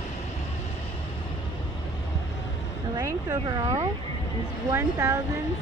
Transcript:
The length overall is 1,000.